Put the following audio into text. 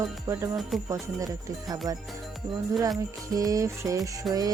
এটা আমার খুব পছন্দের একটি খাবার। বন্ধুরা, আমি খেয়ে ফ্রেশ হয়ে।